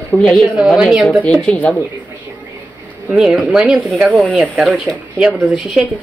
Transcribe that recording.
У меня есть момент, я ничего не забыл. Не, момента никакого нет. Короче, я буду защищать.